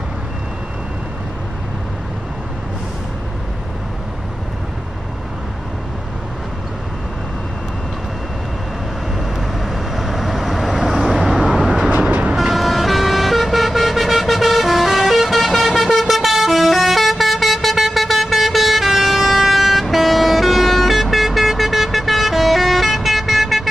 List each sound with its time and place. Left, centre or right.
9.7 s vehicle: centre
12.1 s vehicle: right
12.4 s vehicle: centre